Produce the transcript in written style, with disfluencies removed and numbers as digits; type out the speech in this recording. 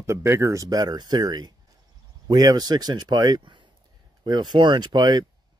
The bigger is better theory. We have a 6-inch pipe. We have a 4-inch pipe.